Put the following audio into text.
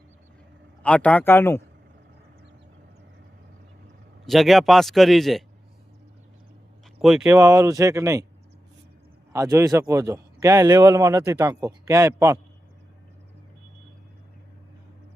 આ ટાંકાનું જગ્યા પાસ કરી છે. કોઈ કહેવાવાળું છે કે નહીં? આ જોઈ શકો છો, ક્યાંય લેવલમાં નથી ટાંકો, ક્યાંય પણ.